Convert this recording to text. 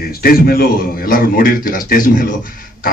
Stage ಮೇಲೂ ಎಲ್ಲರೂ ನೋಡಿರ್ತೀರ, ಸ್ಟೇಜ್ ಮೇಲೂ.